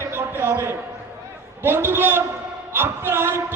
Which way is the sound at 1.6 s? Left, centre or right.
Right.